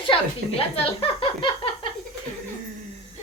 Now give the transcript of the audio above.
शॉपिंगला चला.